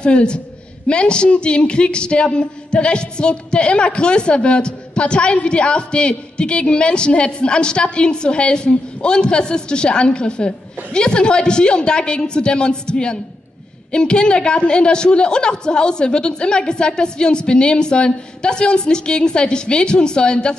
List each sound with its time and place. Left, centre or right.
0.0 s speech: left